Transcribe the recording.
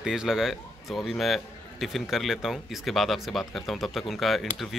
तेज़ लगा है। तो अभी मैं टिफ़िन कर लेता हूँ, इसके बाद आपसे बात करता हूँ। तब तक उनका इंटरव्यू।